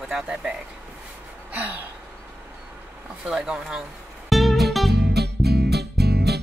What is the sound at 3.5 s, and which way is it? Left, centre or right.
Speech, centre.